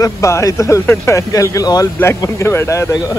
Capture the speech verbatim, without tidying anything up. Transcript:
भाई तो हेलमेट पहन के बिल्कुल ऑल ब्लैक बन के बैठा है देखो।